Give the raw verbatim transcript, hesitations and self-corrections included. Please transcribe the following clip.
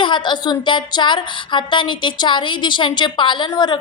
हात असून त्या चार हातांनी ते चारही दिशांचे पालन व.